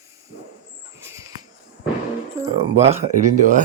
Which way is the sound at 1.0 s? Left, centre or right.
Centre.